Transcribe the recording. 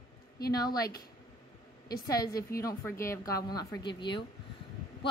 You know, like it says, if you don't forgive, God will not forgive you.